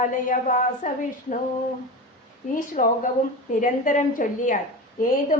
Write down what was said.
വാസ വിഷ്ണു. ഈ ശ്ലോകവും നിരന്തരം ചൊല്ലിയാൽ ഏത്